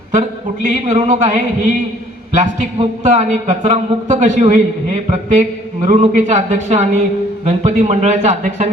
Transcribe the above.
तर कुठलीही मिरवणूक आहे ही प्लास्टिक मुक्त आणि कचरा मुक्त कशी होईल हे प्रत्येक मिरवणुकीच्या अध्यक्ष आणि गणपती मंडळाच्या अध्यक्षांनी.